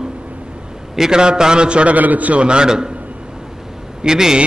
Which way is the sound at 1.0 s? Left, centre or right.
Centre.